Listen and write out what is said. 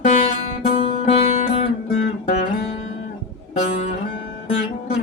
(no speech)